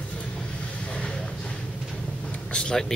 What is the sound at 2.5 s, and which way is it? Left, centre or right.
Vehicle, centre.